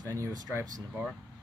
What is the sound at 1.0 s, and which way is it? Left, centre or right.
Speech, right.